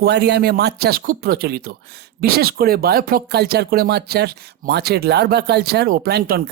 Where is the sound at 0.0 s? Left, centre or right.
Right.